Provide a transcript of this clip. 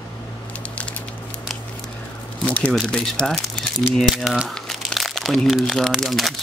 I'm okay with the base pack. Just give me a Quinn Hughes Young Guns.